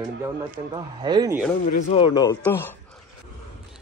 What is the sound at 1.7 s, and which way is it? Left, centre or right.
Speech, left.